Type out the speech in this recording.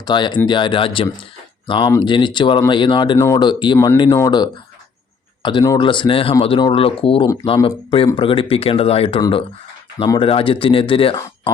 India രാജ്യം. നാം ജനിച്ചു വളർന്ന ഈ നാടിനോട്, ഈ മണ്ണിനോട്, അതിനോടുള്ള സ്നേഹം, അതിനോടുള്ള കൂറും നാം എപ്പോഴും പ്രകടിപ്പിക്കേണ്ടതായിട്ടുണ്ട്. നമ്മുടെ രാജ്യത്തിനെതിരെ.